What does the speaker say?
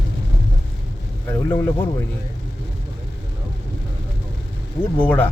গাড়ি উল্লে উল্লে পড়বোই নি, উঠবো বড়া।